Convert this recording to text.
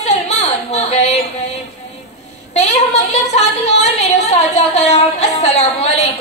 मुसलमान हो गए। मेरे हम मकतब साथियों और मेरे उस्ताज़ा कराम, अस्सलाम।